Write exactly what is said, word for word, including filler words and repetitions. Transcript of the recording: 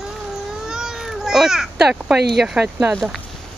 Вот так поехать надо.